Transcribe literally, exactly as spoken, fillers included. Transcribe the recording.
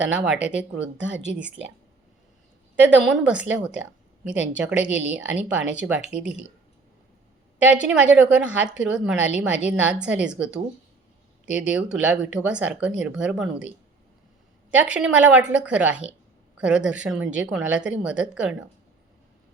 असताना वाटेत एक वृद्ध आजी दिसल्या. त्या दमून बसल्या होत्या. मी त्यांच्याकडे गेली आणि पाण्याची बाटली दिली. त्या आजीने माझ्या डोक्यावर हात फिरवत म्हणाली, माझी नात झालीस गं तू. ते देव तुला विठोबासारखं निर्भर बनू दे. त्या क्षणी मला वाटलं, खरं आहे. खरं दर्शन म्हणजे कोणाला तरी मदत करणं.